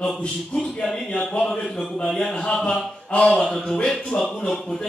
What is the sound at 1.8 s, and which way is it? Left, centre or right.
A man's voice, centre.